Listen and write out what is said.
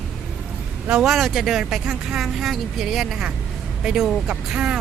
เราว่าเราจะเดินไปข้างๆห้างอิมพีเรียลนะคะ ไปดูกับข้าว